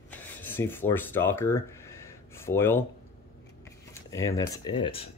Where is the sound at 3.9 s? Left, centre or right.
Centre.